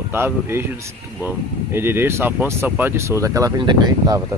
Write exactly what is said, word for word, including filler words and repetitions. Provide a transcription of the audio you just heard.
Otávio Eixo de Situbão. Endereço Afonso Sampaio de Souza, aquela avenida que a gente tava, tá?